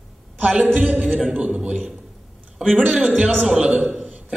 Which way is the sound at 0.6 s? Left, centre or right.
Right.